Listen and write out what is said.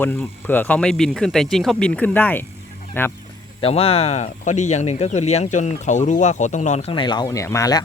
เผื่อเขาไม่บินขึ้นแต่จริงเขาบินขึ้นได้นะครับ แต่ว่าข้อดีอย่างหนึ่งก็คือเลี้ยงจนเขารู้ว่าเขาต้องนอนข้างในเล้าเนี่ยมาแล้ว